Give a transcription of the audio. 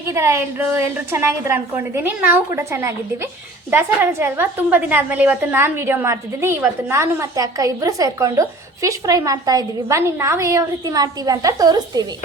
ಹೇಗಿದ್ದೀರಾ ಎಲ್ಲರೂ? ಎಲ್ಲರೂ ಚೆನ್ನಾಗಿದ್ದೀರಾ ಅನ್ಕೊಂಡಿದ್ದೀನಿ. ನಾವು ಕೂಡ ಚೆನ್ನಾಗಿದ್ದೀವಿ. ದಸರಾ ರಜೆ ಅಲ್ವಾ, ತುಂಬ ದಿನ ಆದಮೇಲೆ ಇವತ್ತು ನಾನು ವಿಡಿಯೋ ಮಾಡ್ತಿದ್ದೀನಿ. ಇವತ್ತು ನಾನು ಮತ್ತು ಅಕ್ಕ ಇಬ್ಬರು ಸೇರಿಕೊಂಡು ಫಿಶ್ ಫ್ರೈ ಮಾಡ್ತಾ ಇದ್ದೀವಿ. ಬನ್ನಿ, ನಾವು ಯಾವ ರೀತಿ ಮಾಡ್ತೀವಿ ಅಂತ ತೋರಿಸ್ತೀವಿ.